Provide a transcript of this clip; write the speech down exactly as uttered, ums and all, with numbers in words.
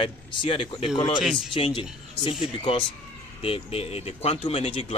See how the, the It will color is change. Changing simply because the, the, the quantum energy glass.